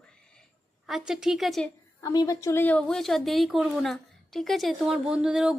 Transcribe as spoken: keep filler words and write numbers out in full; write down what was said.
আচ্ছা ঠিক আছে, আমি এবার চলে যাবো, বুঝেছো? আর দেরি করবো না, ঠিক আছে? তোমার বন্ধুদেরও।